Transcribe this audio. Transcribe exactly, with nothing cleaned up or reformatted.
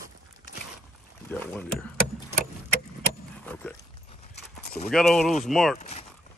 You got one there. Okay. So we got all those marked.